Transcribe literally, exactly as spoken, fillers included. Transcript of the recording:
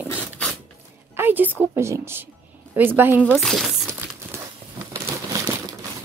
Ai, desculpa, gente. Eu esbarrei em vocês.